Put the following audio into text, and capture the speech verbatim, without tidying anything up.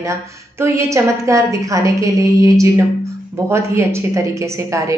तो ये चमत्कार दिखाने के लिए ये जिन्न बहुत ही अच्छे तरीके से कार्य।